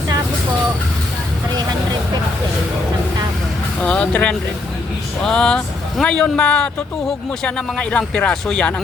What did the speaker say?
Tabo po, 350 isang tabo. Oh, 300. Ah, ngayon matutuhog mo siya ng mga ilang piraso yan. Ang